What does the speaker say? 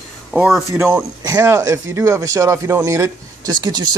Or if you do have a shutoff, you don't need it, just get yourself